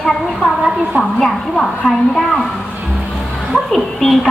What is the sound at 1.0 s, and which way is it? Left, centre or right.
A woman's voice, centre.